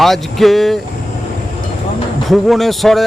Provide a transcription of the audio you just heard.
আজকে ভুবনেশ্বরে।